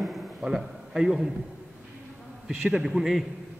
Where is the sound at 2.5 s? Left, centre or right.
Centre.